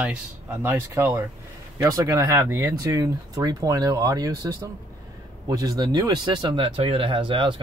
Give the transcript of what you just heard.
A nice color. You're also going to have the Entune 3.0 audio system, which is the newest system that Toyota has out. It's